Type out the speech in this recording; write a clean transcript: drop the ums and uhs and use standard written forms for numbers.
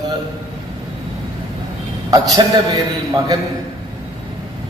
അച്ഛന്റെ പേരിൽ മകൻ.